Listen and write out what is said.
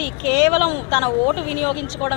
కేవలం తన ఓటు వినియోగించుకోవడం.